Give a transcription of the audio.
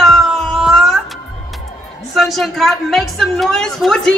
Sunshine Cup, make some noise for